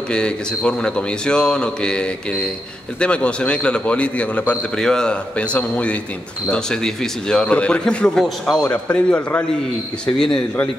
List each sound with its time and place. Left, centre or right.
0.1 s a man's voice: centre